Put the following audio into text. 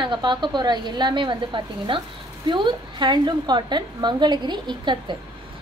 நாங்கள் பார்க்க போகிற எல்லாமே வந்து பார்த்தீங்கன்னா pure handloom cotton Mangalagiri ikat.